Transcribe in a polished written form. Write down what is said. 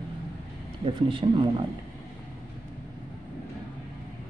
Definition monad.